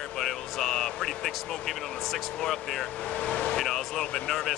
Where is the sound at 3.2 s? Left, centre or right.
Left.